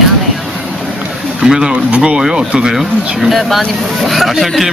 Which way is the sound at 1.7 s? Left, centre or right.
Right.